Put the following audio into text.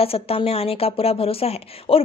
सत्ता में आने का पूरा भरोसा है और।